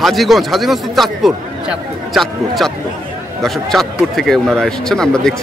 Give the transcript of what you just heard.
হাজীগঞ্জ, হাজীগঞ্জ তো চাঁদপুর, চাঁদপুর, চাঁদপুর। দর্শক চাঁদপুর থেকে ওনারা এসেছেন। আমরা দেখছি।